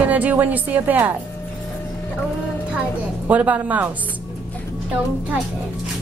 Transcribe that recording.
Gonna do when you see a bat? Don't touch it. What about a mouse? Don't touch it.